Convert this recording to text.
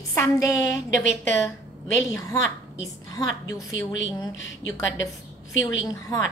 Someday the weather very hot, it's hot, you got the feeling hot.